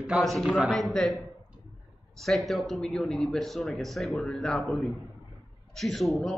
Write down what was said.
Calcio sicuramente 7-8 milioni di persone che seguono il Napoli ci sono.